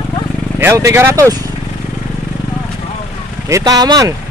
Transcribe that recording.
L300. Kita aman.